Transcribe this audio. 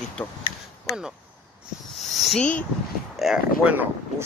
Bueno, sí, bueno,